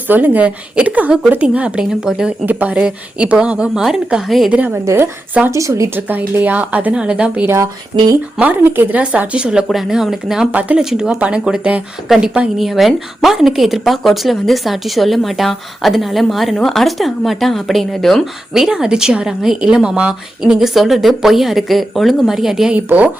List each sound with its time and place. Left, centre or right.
0.1 s a woman's voice: right
2.5 s a woman's voice: right; by 4.5 s centre
4.5 s speech: centre
5.5 s speech: right
5.9 s speech: right
7.9 s speech: right
8.4 s a woman's voice: right; by 10.5 s centre
10.5 s speech: centre
10.8 s a woman's voice: centre
12.5 s speech: centre
22.7 s speech: centre